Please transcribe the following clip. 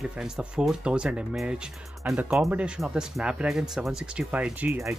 Friends, the 4000 mAh and the combination of the Snapdragon 765G, I